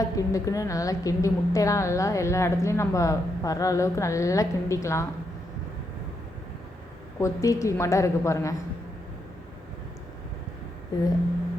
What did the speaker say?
கிண்டுக்குன்னு நல்லா கிண்டி முட்டையெல்லாம் நல்லா எல்லா இடத்துலையும் நம்ம வர்ற அளவுக்கு நல்லா கிண்டிக்கலாம். கொத்தி இட்லி மட்டும் இருக்குது பாருங்கள் இது.